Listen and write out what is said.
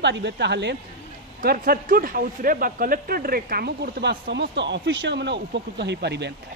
ପାରିବେ, ତାହେଲେ ସର୍କ୍ୟୁଟ ହାଉସରେ ବା କଲେକ୍ଟରେଟରେ କାମ କରୁଥିବା ସମସ୍ତ ଅଫିସିଆଲ ମାନେ ଉପକୃତ ହୋଇପାରିବେ।